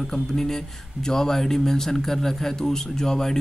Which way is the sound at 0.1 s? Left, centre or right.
Centre.